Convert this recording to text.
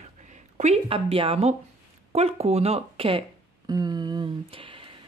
Qui abbiamo qualcuno che